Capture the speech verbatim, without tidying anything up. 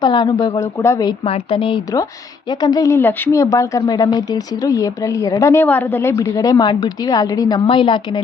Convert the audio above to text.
ಫಲಾನುಭವಿಗಳು ಕೂಡ ವೆಯ್ಟ್ ಮಾಡ್ತಾನೇ ಇದ್ದರು. ಯಾಕಂದರೆ ಇಲ್ಲಿ ಲಕ್ಷ್ಮಿ ಹೆಬ್ಬಾಳ್ಕರ್ ಮೇಡಮೇ ತಿಳಿಸಿದರು, ಏಪ್ರಿಲ್ ಎರಡನೇ ವಾರದಲ್ಲೇ ಬಿಡುಗಡೆ ಮಾಡಿಬಿಡ್ತೀವಿ, ಆಲ್ರೆಡಿ ನಮ್ಮ ಇಲಾಖೆಯಲ್ಲಿ.